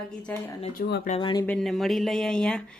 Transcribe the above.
વાગી જાય. અને જો આપણા વાણીબેનને મળી લઈએ અહીંયા.